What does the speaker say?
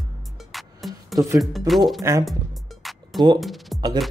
तो फिटप्रो ऐप को अगर